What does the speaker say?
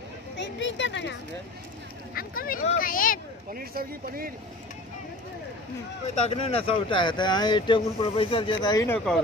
फिर भी तो बना हमको भी दिखाइए। पनीर सब्जी पनीर। तखने ने सबटा हेतै। अहाँ टेबुल पर बैसल छियै तऽ अही ने कहबै।